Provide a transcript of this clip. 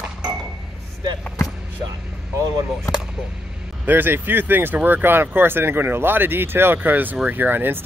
Step, shot, all in one motion. Boom. There's a few things to work on. Of course, I didn't go into a lot of detail because we're here on